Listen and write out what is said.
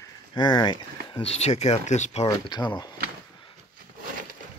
Alright, let's check out this part of the tunnel.